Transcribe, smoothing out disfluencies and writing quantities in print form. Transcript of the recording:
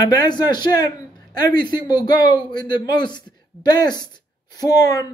And Be'ez Hashem, everything will go in the most best form.